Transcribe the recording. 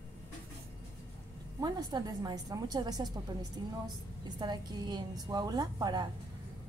Buenas tardes, maestra. Muchas gracias por permitirnos estar aquí en su aula para